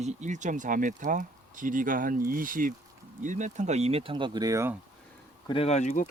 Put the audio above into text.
1.4m, 길이가 한 21m인가 2m인가 그래요. 그래가지고.